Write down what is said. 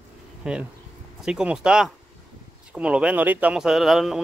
Miren, así como está, así como lo ven ahorita, vamos a dar